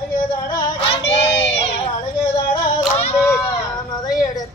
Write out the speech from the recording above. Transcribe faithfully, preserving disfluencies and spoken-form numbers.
அழகுதாடா அழகுதாடா தம்பி, நாம் அதை எடுத்து.